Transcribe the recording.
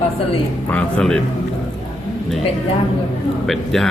ปลาสลิด ปลาสลิด นี่ เป็ดย่างเลย เป็ดย่าง